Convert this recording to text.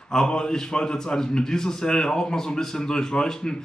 Aber ich wollte jetzt eigentlich mit dieser Serie auch mal so ein bisschen durchleuchten.